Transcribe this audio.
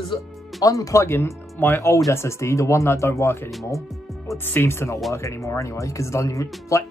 Unplugging my old SSD, the one that don't work anymore. Well, it seems to not work anymore anyway, because it doesn't even, like,